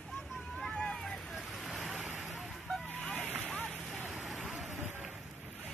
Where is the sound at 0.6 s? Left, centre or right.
Centre.